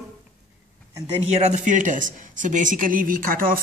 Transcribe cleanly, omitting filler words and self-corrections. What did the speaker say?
And then here are the filters. So basically we cut off